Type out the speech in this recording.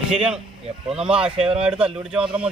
ശരിയാണ്, എപ്പോഴും നമ്മൾ ആശയപരമായിട്ട് തല്ലുപിടിച്ച് മാത്രം മതി.